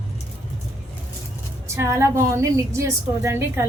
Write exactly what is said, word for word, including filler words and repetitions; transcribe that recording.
చాలా బాగుంది, మిస్ చేసుకోవద్దండి.